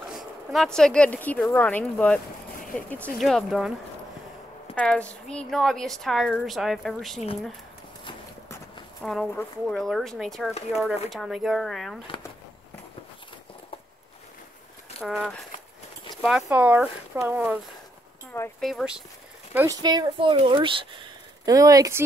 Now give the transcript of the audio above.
Not so good to keep it running, but it gets the job done. Has the knobbiest tires I've ever seen on older four-wheelers, and they tear up the yard every time they go around. It's by far probably one of my most favorite four-wheelers. The only way I can see